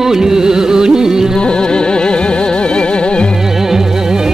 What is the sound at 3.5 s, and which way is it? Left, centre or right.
Music, centre.